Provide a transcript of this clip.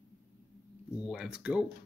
Let's go.